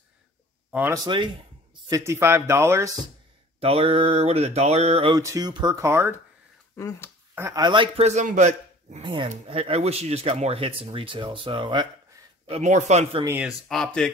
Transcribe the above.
Honestly, $55, dollar, what is it, $1.02 per card? I like Prizm, but man, I wish you just got more hits in retail. So more fun for me is Optic.